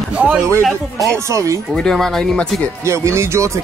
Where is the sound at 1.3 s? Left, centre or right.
Right.